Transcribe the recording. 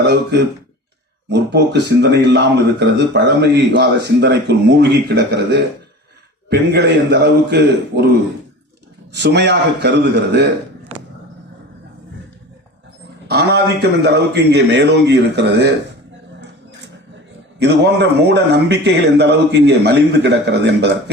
அளவுக்கு முற்போக்கு சிந்தனை இல்லாமல் இருக்கிறது, பழமைவாத சிந்தனைக்குள் மூழ்கி கிடக்கிறது, பெண்களை எந்த அளவுக்கு ஒரு சுமையாக கருதுகிறது, ஆணாதிக்கம் எந்த அளவுக்கு இங்கே மேலோங்கி இருக்கிறது, இது போன்ற மூட நம்பிக்கைகள் எந்த அளவுக்கு இங்கே மலிந்து கிடக்கிறது என்பதற்கு.